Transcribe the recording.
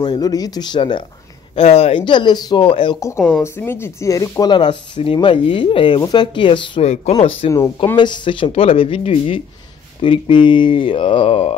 Lórí YouTube channel. Ǹjẹ́ ẹ lè sọ ẹ̀kọ́ kan sí méjì tí ẹ rí kọ́ lára sinimá yìí? Mo fẹ́ kí ẹ sọ ẹ̀kọ́ náà sínú comment section tó wà lábẹ́ fídíò yìí, torí pé.